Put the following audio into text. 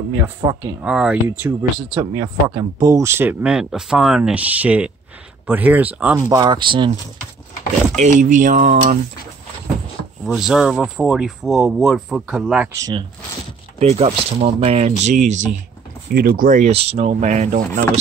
Me a fucking, alright, YouTubers, it took me a fucking bullshit minute to find this shit. But here's unboxing the Avion Reserva 44 Woodford Collection. Big ups to my man Jeezy. You the greatest snowman. Don't never